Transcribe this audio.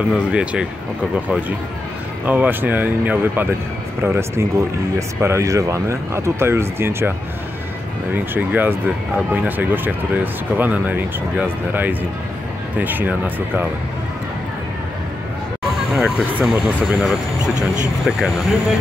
Pewno wiecie, o kogo chodzi. No właśnie, miał wypadek w pro wrestlingu i jest sparaliżowany. A tutaj już zdjęcia największej gwiazdy, albo inaczej gościa, który jest szykowany na największą gwiazdę, Rising, Tenshina Nasukawy. No jak ktoś chce, można sobie nawet przyciąć Tekkena.